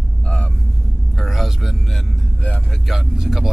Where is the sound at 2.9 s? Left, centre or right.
Centre.